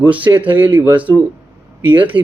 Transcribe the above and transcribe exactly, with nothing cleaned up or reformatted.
ગુસ્સે થયેલી વસુ પિયરથી.